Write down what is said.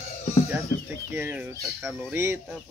Ya si usted quiere sacarlo ahorita.